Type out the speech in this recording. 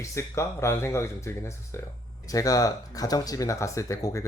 있을까라는 생각이 좀 들긴 했었어요. 제가 가정집이나 갔을 때 고객을